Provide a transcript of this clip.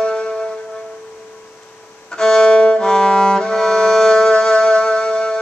(no speech)